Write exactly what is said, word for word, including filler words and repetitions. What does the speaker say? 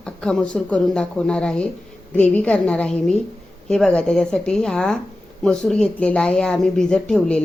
अख्खा मसूर करून दाखवणार आहे, ग्रेव्ही करणार आहे मी. हे बघा, त्याच्यासाठी हा मसूर घेतलेला आहे, आम्ही भिजत ठेवलेला.